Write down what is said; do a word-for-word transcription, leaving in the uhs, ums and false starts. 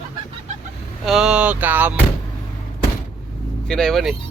เออกาม ขึ้นไหนวะนี่